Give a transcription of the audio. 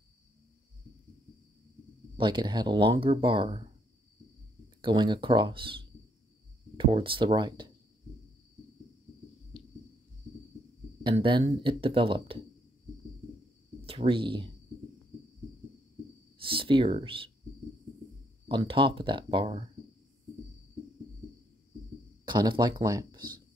Like it had a longer bar going across towards the right. And then it developed three spheres on top of that bar, kind of like lamps.